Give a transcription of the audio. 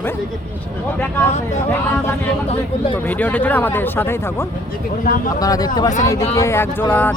তো ভিডিওটি জুড়ে আমাদের সাথেই থাকুন। আপনারা দেখতে পাচ্ছেন এইদিকে এক জোড়া।